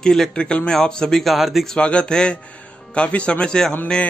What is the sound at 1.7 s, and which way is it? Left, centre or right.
A man's voice, left.